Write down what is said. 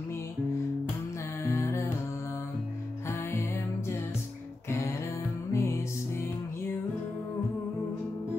Me, I'm not alone. I am just kinda missing you.